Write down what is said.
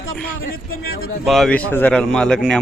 22,000 मालक.